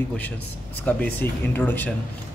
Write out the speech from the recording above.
Questions, उसका basic introduction.